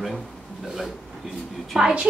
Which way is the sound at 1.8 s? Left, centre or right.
Centre.